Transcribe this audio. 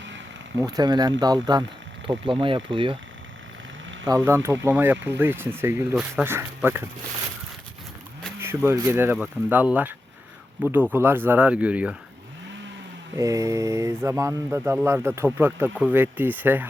Muhtemelen daldan toplama yapılıyor. Daldan toplama yapıldığı için sevgili dostlar, bakın. Şu bölgelere bakın. Dallar, bu dokular zarar görüyor. Zamanında dallarda toprak da kuvvetliyse.